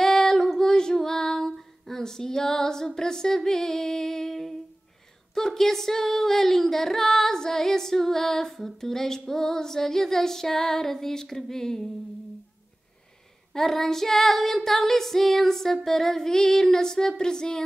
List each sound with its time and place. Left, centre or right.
0.0 s female singing: centre
5.3 s singing: centre
13.5 s singing: centre